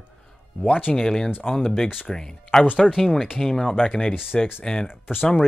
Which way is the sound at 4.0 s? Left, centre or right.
Left.